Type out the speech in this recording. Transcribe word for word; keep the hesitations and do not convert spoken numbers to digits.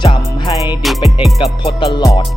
จำให้ดีเป็นเอกพจน์ตลอด